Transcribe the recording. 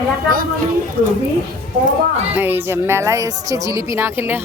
এই যে মেলায় এসছে, জিলিপি না খেলে।